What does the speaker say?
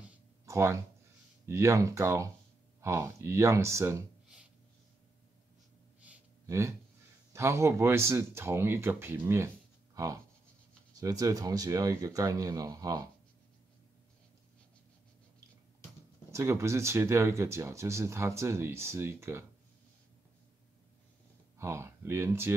宽，一样高，好，一样深，诶，它会不会是同一个平面？哈，所以这个同学要一个概念哦，哈，这个不是切掉一个角，就是它这里是一个，哈，连接。